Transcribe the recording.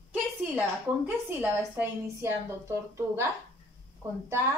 ¿Qué sílaba? ¿Con qué sílaba está iniciando tortuga? Con ta.